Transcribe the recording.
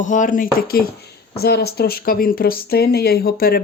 Гарний такий. Зараз трошки він простине, я його переберу.